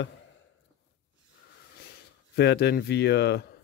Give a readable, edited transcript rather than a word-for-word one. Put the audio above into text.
Werden wir.